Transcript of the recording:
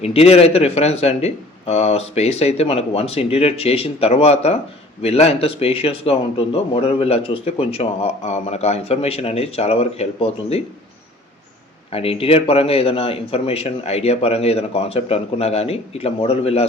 Interior అయితే reference అండి. Space అయితే మనకు వన్స్ ఇంటీరియర్ చేసిన తర్వాత విల్లా ఎంత స్పేషియస్గా ఉంటుందో మోడల్ విల్లా చూస్తే కొంచెం మనకు ఆ ఇన్ఫర్మేషన్ అనేది చాలా వరకు హెల్ప్ అవుతుంది. అండ్ ఇంటీరియర్ పరంగా ఏదైనా ఇన్ఫర్మేషన్, ఐడియా పరంగా ఏదైనా కాన్సెప్ట్ అనుకున్నా కానీ ఇట్లా మోడల్ విల్లాస్.